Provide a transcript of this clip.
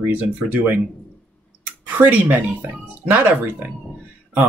Reason for doing pretty many things. Not everything.